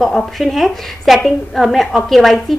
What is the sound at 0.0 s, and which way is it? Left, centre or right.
A woman's voice, centre.